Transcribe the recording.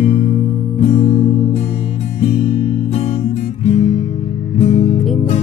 Terima.